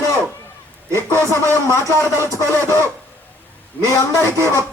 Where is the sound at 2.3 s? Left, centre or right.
Right.